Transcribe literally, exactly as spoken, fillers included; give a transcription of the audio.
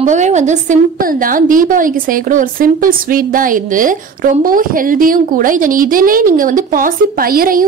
ரொம்பவே வந்து சிம்பிள் தான். தீபாவளிக்கு செய்யக்கூட ஒரு சிம்பிள் ஸ்வீட் தான் இது. ரொம்பவும் ஹெல்த்தியும் கூட. இதை இதிலே நீங்கள் வந்து பாசி பயிரையும்.